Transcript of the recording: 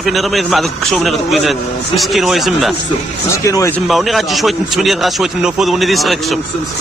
Rami yeḍmeɛ deg uksum niɣ deg winat. Meskin wa izemma. Meskin wa izemma. Wenni ɣa teǧǧ cwayt n tmenyat, ɣa cwayt n nnufud, wenni di yesɣ aksum.